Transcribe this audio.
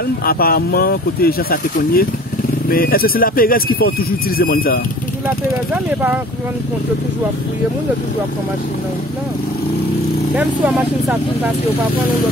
Aparaman, kote jan sa te konn ye. Men èske se laperèz ki fè w toujou itilize mòn sa a? Toujou laperèz la, men pa rann kont yo toujou ap fouye moun, yo toujou ap pran machin nan wout lan. Menm si wè machin sa fin pase yo pa pran l, yon lòt.